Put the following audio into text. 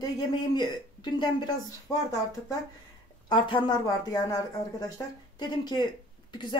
Yemeğim dünden biraz vardı artıklar. Artanlar vardı yani arkadaşlar. Dedim ki bir güzel.